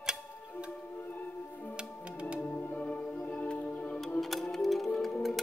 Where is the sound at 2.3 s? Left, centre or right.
Centre.